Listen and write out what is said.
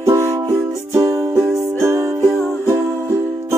In the stillness of your heart.